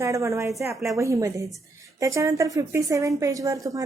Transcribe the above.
Card बनवायचं आहे आपल्या वहीमध्येच. त्याच्यानंतर 57 पेजवर तुम्हाला.